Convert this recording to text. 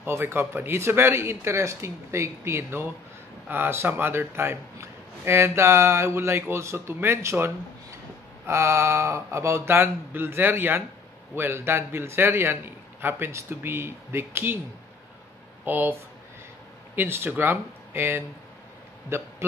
Of a company. It's a very interesting thing, Tin, no? Some other time. And I would like also to mention about Dan Bilzerian. Well, Dan Bilzerian happens to be the king of Instagram and the